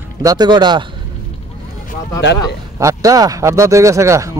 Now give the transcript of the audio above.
দাঁতে কটা? আটটা। আর দাঁত হয়ে গেছে গা।